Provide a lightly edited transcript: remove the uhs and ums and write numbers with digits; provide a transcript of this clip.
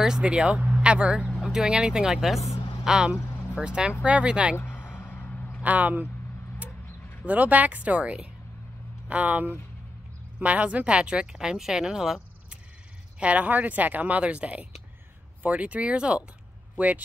First video ever of doing anything like this. First time for everything. Little backstory. My husband Patrick, I'm Shannon, hello, had a heart attack on Mother's Day, 43 years old, which